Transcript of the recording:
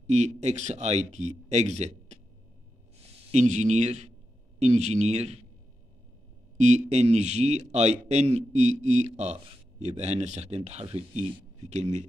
EXIT exit. Engineer engineer ENGINEER. يبقى هنا استخدمت حرف ال E في كلمة.